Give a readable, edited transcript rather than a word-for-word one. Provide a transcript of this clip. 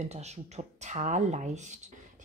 Winterschuh total leicht.